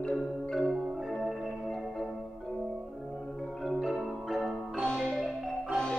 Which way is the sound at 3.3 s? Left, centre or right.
Centre.